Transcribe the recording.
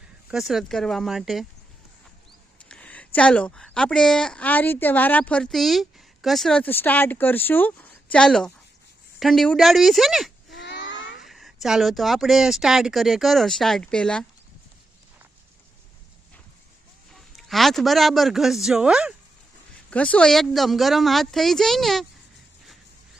કસરત કરવા માટે. ચાલો, આપણે આ રીતે વારાફરતી કસરત સ્ટાર્ટ કરશું. ચાલો, ઠંડી ઉડાડવી છે ને? ચાલો, તો આપણે સ્ટાર્ટ કરીએ. કરો સ્ટાર્ટ. પહેલાં હાથ બરાબર ઘસજો હો, ઘસો, એકદમ ગરમ હાથ થઈ જાય ને.